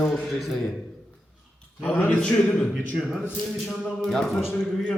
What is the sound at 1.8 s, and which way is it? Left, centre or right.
Speech, left.